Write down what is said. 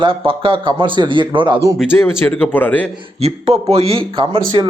பக்கா கமர்ஷியல் இயக்குனர், அதுவும் விஜய் வச்சு எடுக்க போறாரு. இப்போ போய் கமர்ஷியல்.